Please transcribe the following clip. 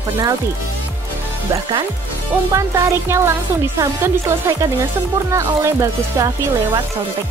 Penalti. Bahkan, umpan tariknya langsung disambut dan diselesaikan dengan sempurna oleh Bagus Kahfi lewat sontek.